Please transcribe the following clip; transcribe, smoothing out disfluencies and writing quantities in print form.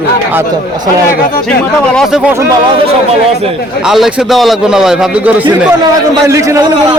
আচ্ছা, আসসালামু আলাইকুম। ঠিক মাথা ভালো আছে, পশম ভালো আছে, সব ভালো আছে। আর লেকচার দেওয়া লাগবে না ভাই, পাবলিক গরু চিনে। ভাই লিখছে না।